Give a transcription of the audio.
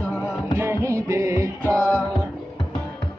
नहीं देखा।